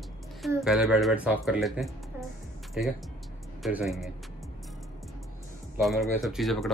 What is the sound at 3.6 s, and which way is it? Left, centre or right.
Speech, centre.